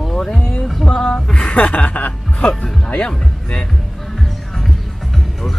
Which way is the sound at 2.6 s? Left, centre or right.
Left.